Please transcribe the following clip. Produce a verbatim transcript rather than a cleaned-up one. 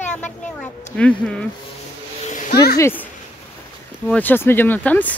Мармеладки. Угу. Держись. Вот, сейчас мы идем на танцы.